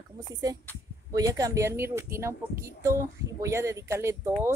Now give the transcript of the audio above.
¿Cómo se dice? Voy a cambiar mi rutina un poquito y voy a dedicarle 2.